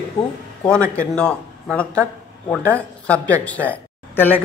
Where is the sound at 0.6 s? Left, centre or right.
Centre.